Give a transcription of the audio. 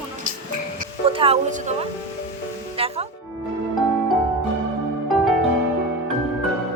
কোথায় আউ হয়েছে তোমার? দেখাও।